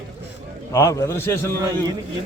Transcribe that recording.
ఆ weather station.